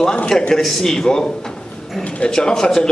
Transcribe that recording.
Anche aggressivo, cioè non facendo